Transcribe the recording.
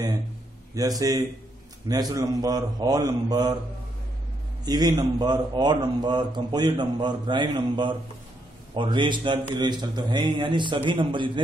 हैं, जैसे natural number, whole number, even number, odd number, composite number, prime number और rational, irrational तो है ही, यानी सभी नंबर जितने।